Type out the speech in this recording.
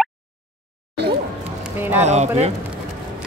Can you not open it?